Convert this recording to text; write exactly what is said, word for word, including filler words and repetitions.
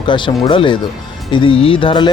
అవకాశం కూడా లేదు. ఇది ఈ ధరలే.